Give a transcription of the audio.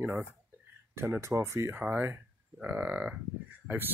10 to 12 feet high. I've